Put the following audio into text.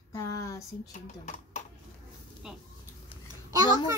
Tá sem tinta. É. Vamos.